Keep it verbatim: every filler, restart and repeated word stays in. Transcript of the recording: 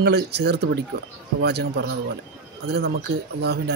ചേർത്ത് പിടിക്കുക, പ്രവാചകൻ പറഞ്ഞതുപോലെ. അതിൽ നമുക്ക് അള്ളാഹുവിന്റെ.